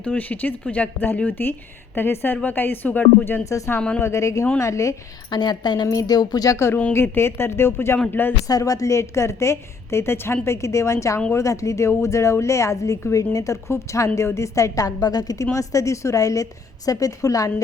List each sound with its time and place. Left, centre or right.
0.0 s speech: left
3.8 s a woman's voice: centre
4.0 s a woman's voice: left
5.3 s a woman's voice: left
6.9 s a woman's voice: left
8.4 s a woman's voice: left
15.5 s a woman's voice: left